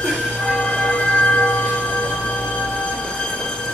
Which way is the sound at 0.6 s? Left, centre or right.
Left.